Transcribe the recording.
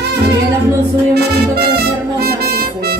Y el aplauso bien bonito para esta hermosa princesa.